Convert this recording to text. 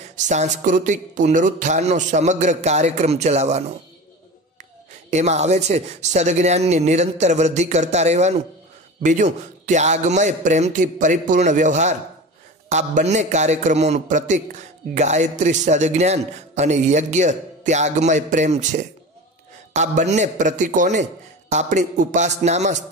સાંસ્કૃતિક પુનરુત્થાનનો સમગ્ર કાર્યક્રમ ચલાવવાનો. એમાં આવે છે સદજ્ઞાનની નિરંતર વૃદ્ધિ કરતા રહેવાનું, બીજું ત્યાગમય પ્રેમથી પરિપૂર્ણ વ્યવહાર. આ બંને કાર્યક્રમોનું પ્રતીક ગાયત્રી સદજ્ઞાન અને યજ્ઞ ત્યાગમય પ્રેમ છે. આ બંને પ્રતીકોને આપણી ઉપાસનામાં